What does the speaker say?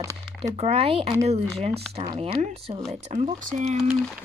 The Grey Andalusian Stallion. So let's unbox him.